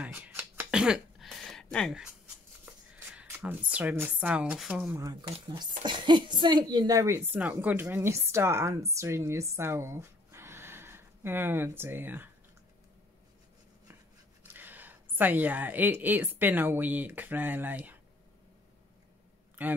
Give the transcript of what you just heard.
No. Answering myself. Oh my goodness. You know it's not good when you start answering yourself. Oh dear. So yeah, it's been a week really.